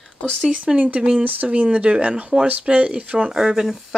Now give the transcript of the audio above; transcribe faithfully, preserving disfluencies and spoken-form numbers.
Och sist men inte minst så vinner du en hårspray ifrån Urban.